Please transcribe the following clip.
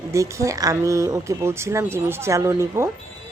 দেখে আমি ওকে বলছিলাম যে মিষ্টি আলু নিব।